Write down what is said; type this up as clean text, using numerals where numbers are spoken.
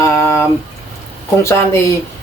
Kung saan ay